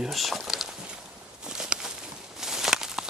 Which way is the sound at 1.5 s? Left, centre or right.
Centre.